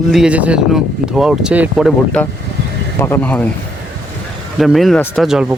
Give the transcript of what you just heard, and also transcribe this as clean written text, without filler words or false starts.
দিয়েছে, সেই জন্য ধোয়া উঠছে। এরপরে ভুট্টা পাকানো হবে। এটা মেন রাস্তা জলপোখর।